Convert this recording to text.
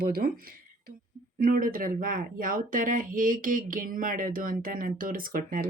ನೋಡಿದ್ರಲ್ವಾ ಯಾವ ಥರ ಹೇಗೆ ಗಿಣ್ಣು ಮಾಡೋದು ಅಂತ ನಾನು ತೋರಿಸ್ಕೊಟ್ನಲ್ಲ.